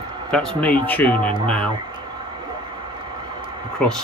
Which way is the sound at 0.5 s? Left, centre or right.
Centre.